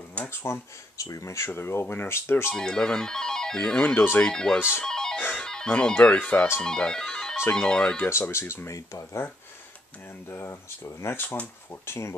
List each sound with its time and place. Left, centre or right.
0.2 s speech: left
2.5 s speech: centre
3.9 s speech: left
4.2 s speech: centre
4.8 s music: centre
5.7 s speech: centre
6.1 s speech: left
6.6 s speech: centre
8.0 s speech: left
10.3 s speech: left
11.1 s speech: left